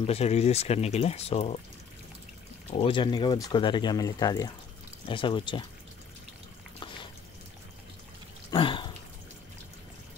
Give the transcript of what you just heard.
Temperature reduce करने के लिए। सो वो जानने के बाद उसको डायरेक्ट यहाँ में लिखा दिया, ऐसा कुछ है।